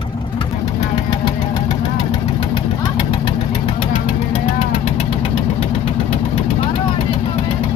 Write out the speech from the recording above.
Hah?